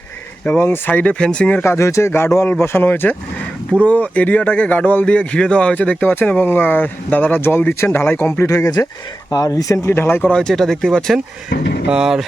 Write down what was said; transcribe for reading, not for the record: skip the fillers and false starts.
এবং সাইডে ফেন্সিংয়ের কাজ হয়েছে, গার্ডওয়াল বসানো হয়েছে, পুরো এরিয়াটাকে গার্ডওয়াল দিয়ে ঘিরে দেওয়া হয়েছে দেখতে পাচ্ছেন। এবং দাদারা জল দিচ্ছেন, ঢালাই কমপ্লিট হয়ে গেছে আর রিসেন্টলি ঢালাই করা হয়েছে, এটা দেখতে পাচ্ছেন। আর